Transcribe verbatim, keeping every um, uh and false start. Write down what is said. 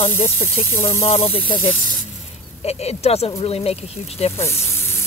On this particular model because it's it, it doesn't really make a huge difference.